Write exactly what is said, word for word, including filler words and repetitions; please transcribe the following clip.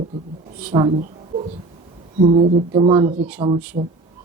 স্বামী উনির তো মানসিক সমস্যা।